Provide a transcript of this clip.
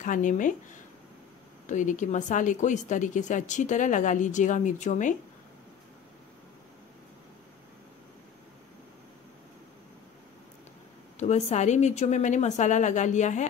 खाने में। तो ये देखिए मसाले को इस तरीके से अच्छी तरह लगा लीजिएगा मिर्चों में। तो बस सारी मिर्चों में मैंने मसाला लगा लिया है।